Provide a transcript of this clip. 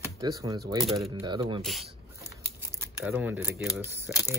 This one is way better than the other one, because the other one didn't give us, I think.